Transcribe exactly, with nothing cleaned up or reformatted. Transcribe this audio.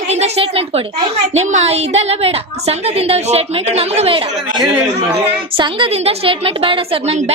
Statement ಕೊಡಿ. ನಿಮ್ಮ ಇದೆಲ್ಲ ಬೇಡ. ಸಂಘದಿಂದ ಸ್ಟೇಟ್ಮೆಂಟ್ ನಮ್ಗೆ ಬೇಡ. ಸಂಘದಿಂದ ಸ್ಟೇಟ್ಮೆಂಟ್ ಬೇಡ ಸರ್ ನಂಗೆ.